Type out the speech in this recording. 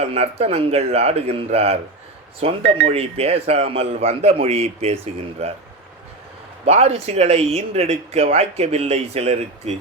நர்த்தனங்கள் ஆடுகின்றார். சொந்த மொழி பேசாமல் வந்த மொழி பேசுகின்றார். வாரிசுகளை ஈன்றெடுக்க வாய்க்கவில்லை சிலருக்கு.